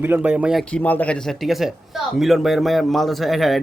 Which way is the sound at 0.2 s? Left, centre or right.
Centre.